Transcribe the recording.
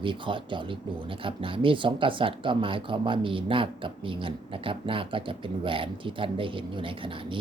วิเคราะห์เจาะลึกดูนะครับนะมีสองกษัตริย์ก็หมายความว่ามีนาคกับมีเงินนะครับนาคก็จะเป็นแหวนที่ท่านได้เห็นอยู่ในขณะนี้